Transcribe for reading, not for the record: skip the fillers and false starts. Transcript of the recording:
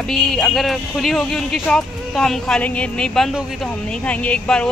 अभी अगर खुली होगी उनकी शॉप तो हम खा लेंगे, नहीं बंद होगी तो हम नहीं खाएंगे। एक बार और।